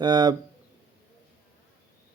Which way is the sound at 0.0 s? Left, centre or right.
Centre.